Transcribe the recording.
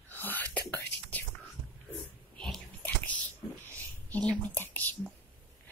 Το κορίτσι μου. Έλα μεταξύ. Έλα μεταξύ μου.